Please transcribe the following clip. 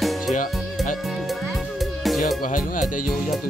Chưa, kuv hais zoo tias yus yog tus